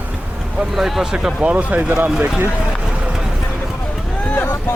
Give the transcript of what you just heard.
আমরা এই পাশে একটা বড় সাইজের আম দেখি।